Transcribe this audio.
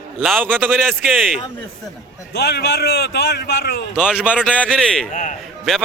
লাউ কত করে আজকে? 10-12, 10-12। 10-12 টাকা করে।